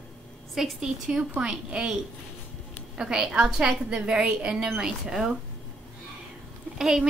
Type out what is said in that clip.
62.8. Okay, I'll check the very end of my toe. Hey,